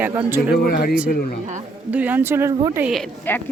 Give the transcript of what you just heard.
এক অঞ্চলের ভোট হচ্ছে। হারিয়ে ফেলো না। দুই অঞ্চলের ভোট এই এক।